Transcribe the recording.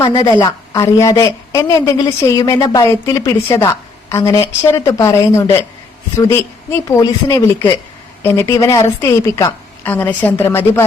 വന്നതല്ല, അറിയാതെ എന്നെ എന്തെങ്കിലും ചെയ്യുമെന്ന ഭയത്തിൽ പിടിച്ചതാ. അങ്ങനെ ശരത്ത് പറയുന്നുണ്ട്, ശ്രുതി നീ പോലീസിനെ വിളിക്ക്, എന്നിട്ട് ഇവനെ അറസ്റ്റ് ചെയ്യിപ്പിക്കാം. അങ്ങനെ ചന്ദ്രമതി.